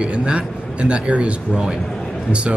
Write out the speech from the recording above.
In that, and that area is growing. And so.